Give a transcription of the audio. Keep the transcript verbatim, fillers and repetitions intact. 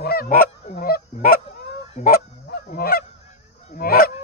(no speech)